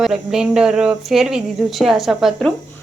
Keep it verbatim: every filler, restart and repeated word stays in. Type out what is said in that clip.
Blender ફેરવી દીધું છે આછા પાતળું.